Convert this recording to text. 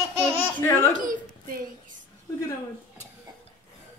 Here, look. Face. Look at that one.